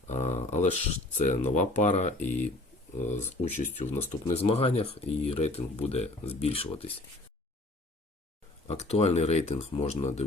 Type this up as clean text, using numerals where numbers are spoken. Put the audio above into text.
Але ж це нова пара, і з участю в наступних змаганнях її рейтинг буде збільшуватись. Актуальний рейтинг можна